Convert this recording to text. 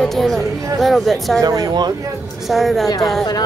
Doing a little bit. Sorry Is that what you want? Sorry about that.